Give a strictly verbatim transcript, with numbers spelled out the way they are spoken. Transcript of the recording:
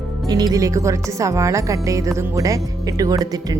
ഇനി ഇതിലേക്ക് കുറച്ച് സവാള കട്ട് ചെയ്തതും കൂടെ ഇട്ട് കൊടുത്തിട്ടുണ്ട്.